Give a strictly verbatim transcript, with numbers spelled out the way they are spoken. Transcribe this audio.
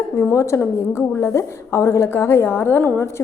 விமோசனம் எங்கு உள்ளது? அவர்களுக்காக யார்தான் உணர்ச்சி.